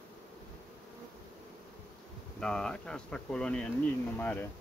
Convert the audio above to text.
Da, această colonie nici nu mai are.